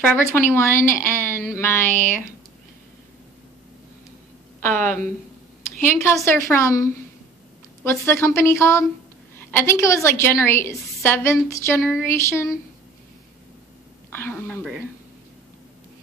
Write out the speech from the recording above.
Forever 21, and my handcuffs are from, what's the company called? I think it was like Seventh Generation. I don't remember.